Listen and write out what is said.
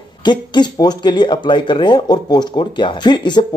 कि किस पोस्ट के लिए अप्लाई कर रहे हैं और पोस्ट कोड क्या है। फिर इसे।